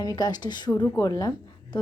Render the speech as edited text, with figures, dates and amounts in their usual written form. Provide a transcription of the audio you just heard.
আমি কাজটা শুরু করলাম। তো।